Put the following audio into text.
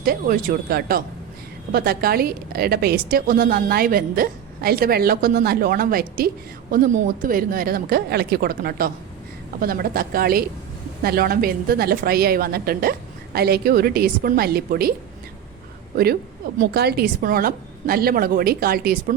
ഒഴിച്ചു കൊടുക്കുക കേട്ടോ. അപ്പോൾ തക്കാളിയുടെ പേസ്റ്റ് ഒന്ന് നന്നായി വെന്ത് അതിലത്തെ വെള്ളമൊക്കെ ഒന്ന് നല്ലോണം വറ്റി ഒന്ന് മൂത്ത് വരുന്നവരെ നമുക്ക് ഇളക്കി കൊടുക്കണം കേട്ടോ. അപ്പോൾ നമ്മുടെ തക്കാളി നല്ലോണം വെന്ത് നല്ല ഫ്രൈ ആയി വന്നിട്ടുണ്ട്. അതിലേക്ക് 1 ടീസ്പൂൺ മല്ലിപ്പൊടി, ഒരു 3/4 ടീസ്പൂണോളം നല്ല മുളക് പൊടി, 1/4 ടീസ്പൂൺ.